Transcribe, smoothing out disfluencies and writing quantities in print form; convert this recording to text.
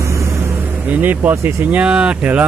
Ini posisinya dalam